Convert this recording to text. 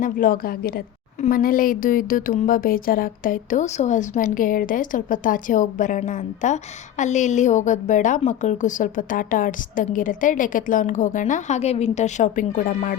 Vlog ಆಗಿರುತ್ತೆ. ಮನೇಲೇ ಇದ್ದು ಇದ್ದು ತುಂಬ ಬೇಜಾರಾಗ್ತಾಯಿತ್ತು. ಸೊ ಹಸ್ಬೆಂಡ್ಗೆ ಹೇಳಿದೆ ಸ್ವಲ್ಪ ಆಚೆ ಹೋಗಿ ಬರೋಣ ಅಂತ. ಅಲ್ಲಿ ಇಲ್ಲಿ ಹೋಗೋದು ಬೇಡ, ಮಕ್ಕಳಿಗೂ ಸ್ವಲ್ಪ ಆಟ ಆಡಿಸ್ದಂಗಿರುತ್ತೆ, ಡೆಕೆತ್ಲಾನ್ಗೆ ಹೋಗೋಣ, ಹಾಗೆ ವಿಂಟರ್ ಶಾಪಿಂಗ್ ಕೂಡ.